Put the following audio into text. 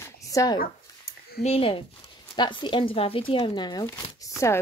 So, Lilou, that's the end of our video now. So,